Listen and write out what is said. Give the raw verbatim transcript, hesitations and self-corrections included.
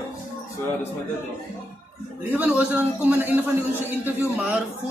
So ja, dis maar dit dan. Liewen, ons dan kom aan die einde van die ons interview, maar voor